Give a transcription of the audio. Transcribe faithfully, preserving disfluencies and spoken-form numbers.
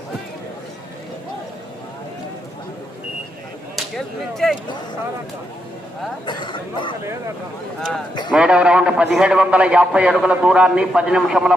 ఏడవ రౌండ్ పదిహేడు వందల యాభై అడుగుల దూరాన్ని పది నిమిషముల.